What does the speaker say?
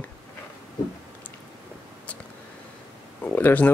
There's no